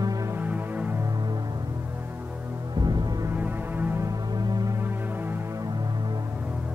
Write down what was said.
(no speech)